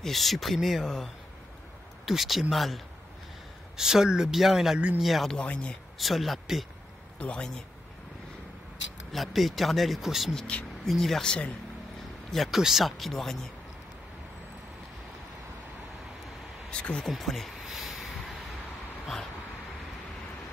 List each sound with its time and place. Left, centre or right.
0.0 s speech: centre
4.7 s speech: centre
5.0 s speech: centre
5.4 s speech: centre
5.9 s speech: centre
7.2 s speech: centre
9.1 s speech: centre
12.3 s speech: centre
16.7 s a sound: centre